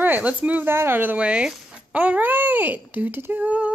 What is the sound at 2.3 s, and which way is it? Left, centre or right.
Speech, right.